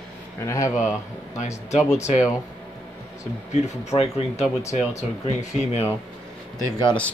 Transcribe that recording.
And I have a nice double tail. It's a beautiful bright green double tail to a green female. They've got a